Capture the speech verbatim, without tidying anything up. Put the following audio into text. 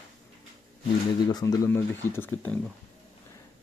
Y les digo, son de los más viejitos que tengo.